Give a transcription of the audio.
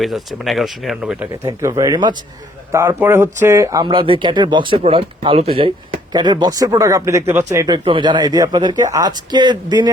হয়ে যাচ্ছে, মানে 1199 টাকায়। Thank you very much. তারপরে হচ্ছে আমরা যে ক্যাটের বক্সের প্রোডাক্ট আলোতে যাই, ক্যাটের বক্সের প্রোডাক্ট আপনি দেখতে পাচ্ছেন, এটা একটু আমি জানাই দিই আপনাদেরকে। আজকে দিনে।